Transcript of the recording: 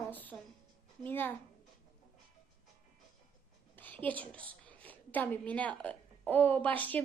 Olsun. Mina. Geçiyoruz. Tabii Mina o başka.